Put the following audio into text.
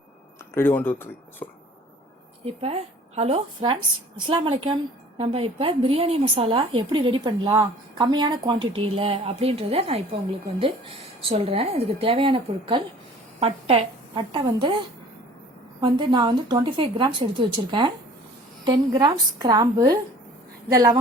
Ready, 1 2 3 சொல். இப்போ hello friends, அஸ்ஸலாமு அலைக்கும். நம்ம இப்போ பிரியாணி மசாலா எப்படி ரெடி பண்ணலாம் கம்மியான குவான்டிட்டியில் அப்படின்றத நான் இப்போ உங்களுக்கு வந்து சொல்கிறேன். இதுக்கு தேவையான பொருட்கள் பட்டை வந்து நான் வந்து 25 கிராம்ஸ் எடுத்து வச்சுருக்கேன். 10 கிராம்ஸ் கிராம்பு, இந்த லவங்கம்.